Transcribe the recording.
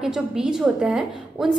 के जो बीज होते हैं उन।